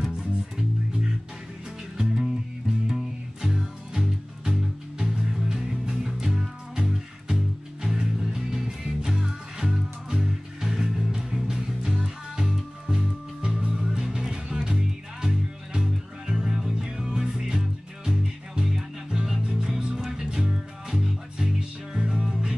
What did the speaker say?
You're my green-eyed girl and I've been running around with you. It's the afternoon and we got nothing left to do, so wipe the dirt off or take your shirt off.